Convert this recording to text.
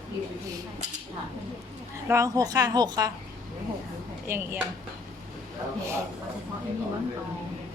ระวังหกค่ะหกค่ะ เอียงเอียง โอเคเอาเฉพาะไอ้นี่มั้งเอา